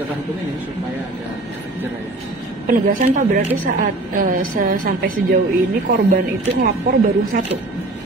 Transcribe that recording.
Hukum ini supaya ada efek jera ya. Penegasan Pak, berarti saat sampai sejauh ini korban itu melapor baru satu.